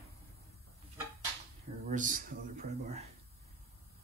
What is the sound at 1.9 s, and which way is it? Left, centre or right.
Speech, right.